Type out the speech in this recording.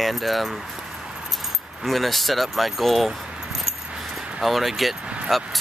And I'm gonna set up my goal. I want to get up.